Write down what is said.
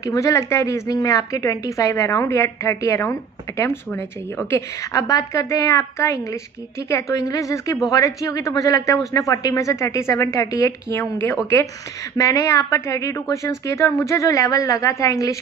कि मुझे लगता है रीजनिंग में आपके 25 अराउंड या 30 अराउंड अटेम्प्ट्स होने चाहिए। ओके, अब बात करते हैं आपका इंग्लिश की, ठीक है। तो इंग्लिश जिसकी बहुत अच्छी होगी तो मुझे लगता है उसने 40 में से 37 38 किए होंगे। ओके, मैंने यहाँ पर 32 क्वेश्चंस किए थे और मुझे जो लेवल लगा था इंग्लिश।